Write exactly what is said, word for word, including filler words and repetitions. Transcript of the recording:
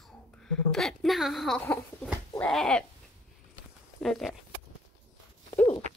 Flip, no! Flip! Okay. Ooh.